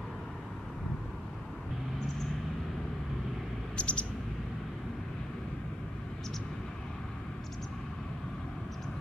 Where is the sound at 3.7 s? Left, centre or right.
Centre.